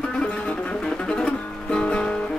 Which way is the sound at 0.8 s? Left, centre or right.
Centre.